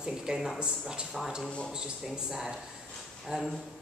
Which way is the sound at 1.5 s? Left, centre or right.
Left.